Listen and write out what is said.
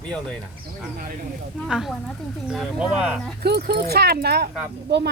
เบี้ยวเลยนะ น่ากลัวนะจริงๆนะ เพราะว่า คือคานนะ ครับ บ่